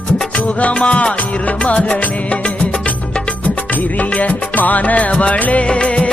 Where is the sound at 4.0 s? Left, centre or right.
Left.